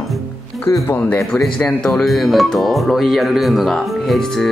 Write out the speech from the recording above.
クーポンでプレジデントルームとロイヤルルームが平日。